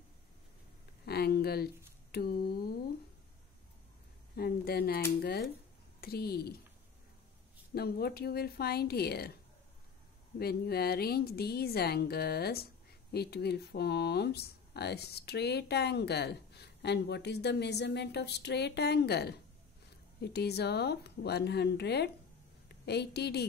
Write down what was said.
Angle 2 and then angle 3. Now what you will find here? When you arrange these angles, it will form a straight angle. And what is the measurement of straight angle? It is of 180 degrees.